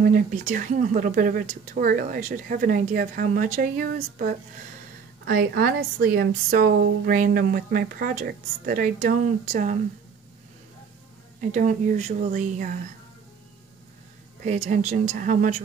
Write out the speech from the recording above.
Going to be doing a little bit of a tutorial. I should have an idea of how much I use, but I honestly am so random with my projects that I don't usually pay attention to how much.